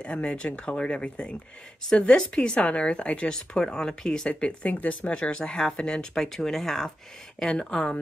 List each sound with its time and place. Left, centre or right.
0.0 s a woman's voice: left
4.3 s a woman's voice: left